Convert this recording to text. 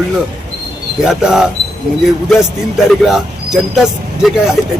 बोलणं हे आता म्हणजे उद्याच 3 तारीखला जनताच जे काय आहे.